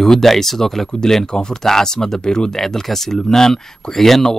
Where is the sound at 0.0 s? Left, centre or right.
Centre.